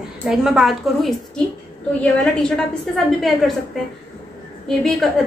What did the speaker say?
Like मैं बात करूँ इसकी, तो ये वाला टी शर्ट आप इसके साथ भी पेयर कर सकते हैं, ये भी एक।